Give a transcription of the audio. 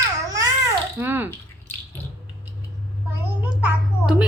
হুম। তুমি।